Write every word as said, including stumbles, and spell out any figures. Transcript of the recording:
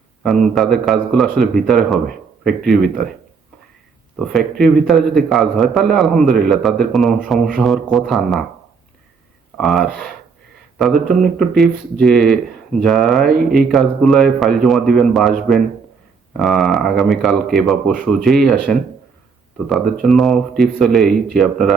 কারণ তাদের কাজগুলো আসলে ভিতরে হবে, ফ্যাক্টরির ভিতরে। তো ফ্যাক্টরির ভিতরে যদি কাজ হয় তাহলে আলহামদুলিল্লাহ তাদের কোনো সমস্যা হওয়ার কথা না। আর তাদের জন্য একটু টিপস যে যারাই এই কাজগুলায় ফাইল জমা দিবেন বা আসবেন আগামীকালকে বা পরশু যেই আসেন, তো তাদের জন্য টিপস হলেই যে আপনারা।